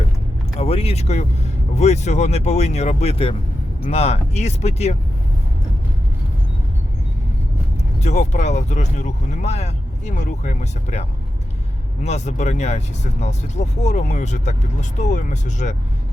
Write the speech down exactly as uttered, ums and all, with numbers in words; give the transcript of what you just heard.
Аварійкою. Ви цього не повинні робити на іспиті. Цього в правилах дорожнього руху немає, і ми рухаємося прямо. У нас забороняючий сигнал світлофору, ми вже так підлаштовуємося, вже.